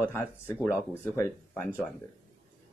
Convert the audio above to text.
它耻骨桡骨是会反转的。